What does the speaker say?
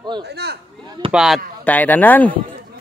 Patay tanan.